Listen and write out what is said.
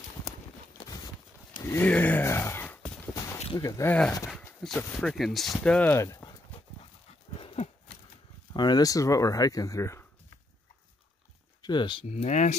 Yeah. Look at that. That's a freaking stud. All right, this is what we're hiking through. Just nasty.